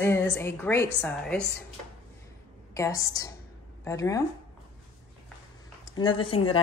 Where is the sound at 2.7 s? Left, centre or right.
Centre.